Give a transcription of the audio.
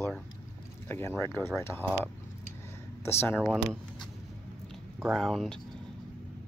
Again, red goes right to hot. The center one, ground.